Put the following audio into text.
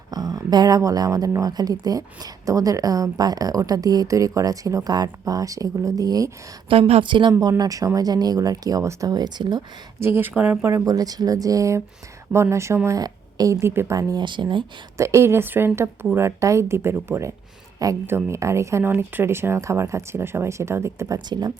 বেড়া বলে আমাদের নোয়াখালীতে। তো ওদের ওটা দিয়েই তৈরি করা ছিল, কাঠ বাঁশ এগুলো দিয়েই। তো আমি ভাবছিলাম বন্যার সময় জানি এগুলোর কী অবস্থা হয়েছিল। জিজ্ঞেস করার পরে বলেছিল যে বন্যার সময় এই দ্বীপে পানি আসে নাই। তো এই রেস্টুরেন্টটা পুরাটাই দ্বীপের উপরে একদমই। আর এখানে অনেক ট্রেডিশনাল খাবার খাচ্ছিল সবাই, সেটাও দেখতে পাচ্ছিলাম।